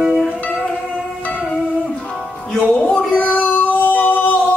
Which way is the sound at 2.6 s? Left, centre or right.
Left.